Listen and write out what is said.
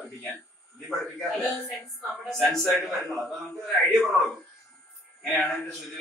പഠിപ്പിക്കാൻ, ഇത് പഠിപ്പിക്കാറില്ല, സെൻസ് ആയിട്ട് വരുന്നുള്ളൂ. അപ്പൊ നമുക്ക് ഐഡിയ പറഞ്ഞു കൊടുക്കും, ഇങ്ങനെയാണ് എന്റെ ശ്രുതി.